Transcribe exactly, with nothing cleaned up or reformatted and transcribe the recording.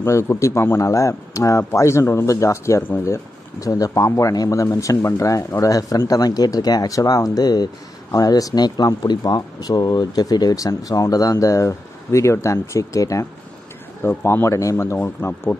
குட்டி பாம்புனால பாய்சன் ரொம்ப ஜாஸ்தியாக இருக்கும் இது. ஸோ இந்த பாம்போட நேம் வந்து மென்ஷன் பண்ணுறேன். என்னோடய ஃப்ரெண்ட்டை தான் கேட்டிருக்கேன். ஆக்சுவலாக வந்து அவன் நிறைய ஸ்னேக்லாம் பிடிப்பான். So Jeffrey Davidson. So அவன்கிட்ட தான் அந்த வீடியோ எடுத்து அனுப்பிச்சி கேட்டேன். ஸோ பாம்போட நேம் வந்து உங்களுக்கு நான் போட்டு.